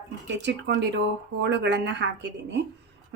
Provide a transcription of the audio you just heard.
ಕೆಚ್ಚಿಟ್ಕೊಂಡಿರೋ ಹೋಳುಗಳನ್ನು ಹಾಕಿದ್ದೀನಿ.